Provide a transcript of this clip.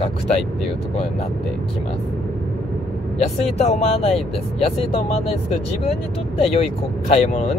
格帯っていうところになってきます。安いとは思わないです。安いとは思わないですけど、自分にとっては良い買い物。